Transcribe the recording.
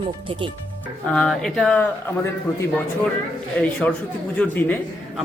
মুখ থেকেই। এটা আমাদের প্রতি বছর এই সরস্বতী পুজোর দিনে।